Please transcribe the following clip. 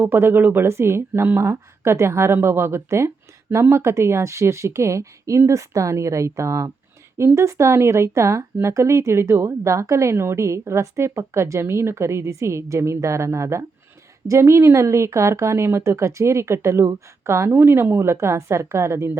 ಪದಗಳು ಬಳಸಿ ನಮ್ಮ ಕತೆ ಆರಂಭವಾಗುತ್ತೆ. ನಮ್ಮ ಕಥೆಯ ಶೀರ್ಷಿಕೆ ಹಿಂದೂಸ್ತಾನಿ ರೈತ. ಹಿಂದೂಸ್ತಾನಿ ರೈತ ನಕಲಿ ತಿಳಿದು ದಾಖಲೆ ನೋಡಿ ರಸ್ತೆ ಪಕ್ಕ ಜಮೀನು ಖರೀದಿಸಿ ಜಮೀನ್ದಾರನಾದ. ಜಮೀನಿನಲ್ಲಿ ಕಾರ್ಖಾನೆ ಮತ್ತು ಕಚೇರಿ ಕಟ್ಟಲು ಕಾನೂನಿನ ಮೂಲಕ ಸರ್ಕಾರದಿಂದ.